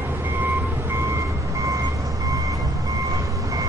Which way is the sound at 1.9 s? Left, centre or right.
Right.